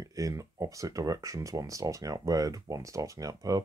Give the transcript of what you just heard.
in opposite directions, one starting out red, one starting out purple.